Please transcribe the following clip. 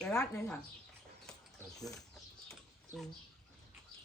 ไปวัดเลยค่ะ โอเค อืม